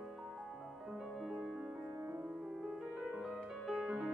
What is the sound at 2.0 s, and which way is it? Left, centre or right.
Music, right.